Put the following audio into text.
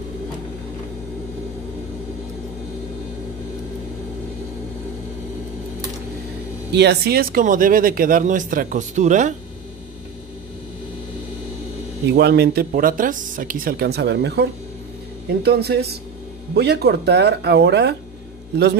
Y así es como debe de quedar nuestra costura. Igualmente por atrás, aquí se alcanza a ver mejor. Entonces voy a cortar ahora los